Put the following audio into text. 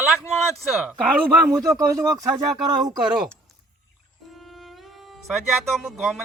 ચાલાક માણસ છે. કાળુભા, હું તો કહું છું કોક સજા કરો એવું કરો. સજા તો અમુક.